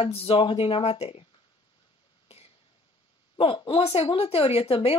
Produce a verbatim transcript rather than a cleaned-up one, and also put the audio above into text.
Desordem na matéria. Bom, uma segunda teoria também